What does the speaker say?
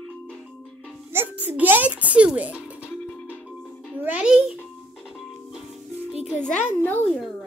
Let's get to it. You ready? Because I know you're ready.